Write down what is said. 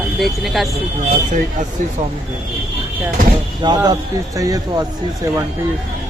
बेचने का 80. 80, 80, 100 में बेचे. ज़्यादा पीस चाहिए तो 80, 70.